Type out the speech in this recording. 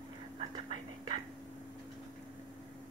เราจะไปไหนกัน